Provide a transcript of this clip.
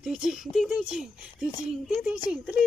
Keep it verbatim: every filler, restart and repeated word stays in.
Ting ting ting ting ting ting ting ting ting ting.